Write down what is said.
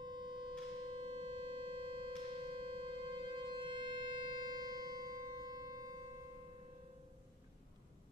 (no speech)